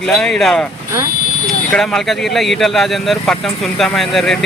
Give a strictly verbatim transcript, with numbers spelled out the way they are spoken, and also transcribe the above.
ఇక్కడ ఇక్కడ మల్కాజ్గిరిలో ఈటల రాజేందర్, పట్నం సునీతా మహేందర్ రెడ్డి.